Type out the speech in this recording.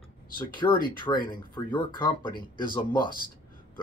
Security training for your company is a must. The